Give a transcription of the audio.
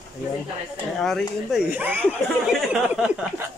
Ayan. May ari yun ba eh.